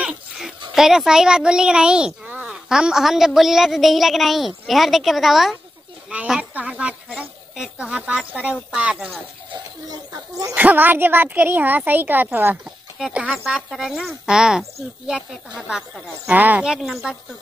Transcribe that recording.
कह सही बात बोली कि नहीं? हम जब बोलीला तो देहिला कि नहीं? यार देख के बतावा। नहीं यार, तोहर बात छोड़, ते तोहर बात करे उपाद। हमार जे बात करी, हाँ सही कहत हुआ। ते तोहर बात करे ना। हाँ। चूतिया ते तोहर बात करे। हाँ। एक नंबर।